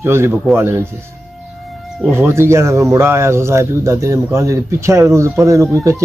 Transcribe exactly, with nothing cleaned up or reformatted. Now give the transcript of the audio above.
चौधरी बको वाले ने वो फौत गया था। फिर मुड़ा आया तो साहब दादे ने मकान जेह्ड़े पिच्छे पर कोई कच्चे।